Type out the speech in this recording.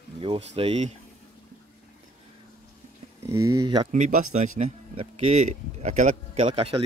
De ostra aí. E já comi bastante, né? É porque aquela caixa ali.